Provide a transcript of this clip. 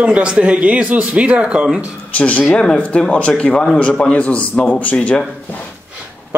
Dass der Herr Jesus wiederkommt? Czy żyjemy w tym oczekiwaniu, że Pan Jezus znowu przyjdzie?